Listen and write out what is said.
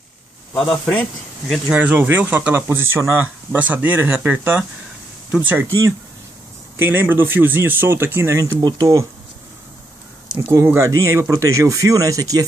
Lá da frente, a gente já resolveu, só que ela posicionar a braçadeira, apertar, tudo certinho. Quem lembra do fiozinho solto aqui, né? A gente botou um corrugadinho aí para proteger o fio, né? Esse aqui é